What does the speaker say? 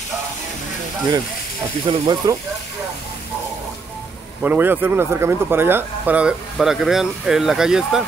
Miren, aquí se los muestro. Bueno, voy a hacer un acercamiento para allá, para que vean la calle esta.